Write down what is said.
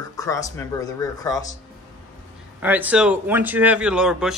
Cross member of the rear cross. Alright, so once you have your lower bush